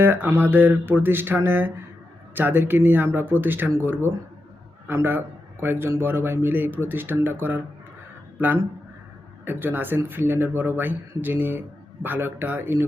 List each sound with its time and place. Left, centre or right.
0.0 s speech: right